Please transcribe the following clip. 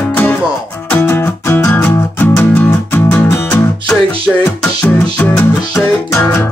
Come on. Shake, shake, shake, shake, shake it.